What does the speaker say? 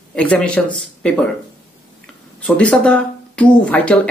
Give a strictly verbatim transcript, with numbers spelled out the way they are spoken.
examinations paper. So these are the two vital.